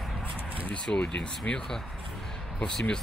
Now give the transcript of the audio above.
Веселый день смеха. Повсеместно.